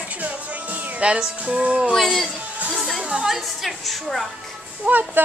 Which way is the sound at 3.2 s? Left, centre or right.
Centre.